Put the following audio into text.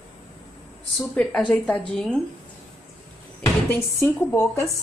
Super ajeitadinho. Ele tem 5 bocas.